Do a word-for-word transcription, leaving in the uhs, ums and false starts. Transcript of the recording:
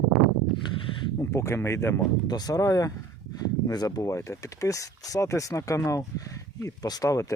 Ну, поки ми йдемо до сарая, не забувайте підписатись на канал і поставити.